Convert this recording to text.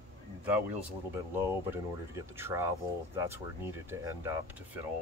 That wheel's a little bit low, but in order to get the travel, that's where it needed to end up to fit all